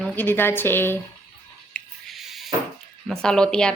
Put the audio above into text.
મૂકી દીધા છે. મસાલો તૈયાર.